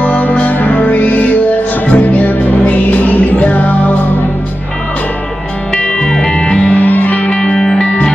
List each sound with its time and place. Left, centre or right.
0.0 s music: left
5.8 s music: centre
6.8 s music: left
7.3 s music: centre